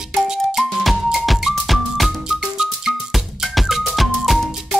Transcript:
(no speech)